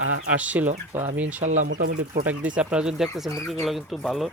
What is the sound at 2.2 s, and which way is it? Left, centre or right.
Speech, right.